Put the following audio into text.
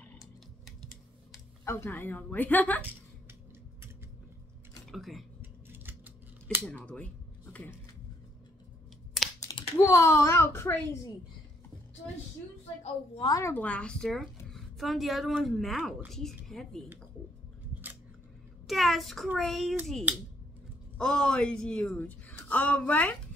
Oh, it's not in all the way. Okay. It's in all the way. Okay. Whoa, that was crazy. So it shoots like a water blaster from the other one's mouth. He's heavy and cool. That's crazy. Oh, he's huge. All right.